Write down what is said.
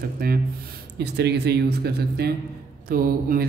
सकते हैं, इस तरीके से यूज़ कर सकते हैं। तो उम्मीद।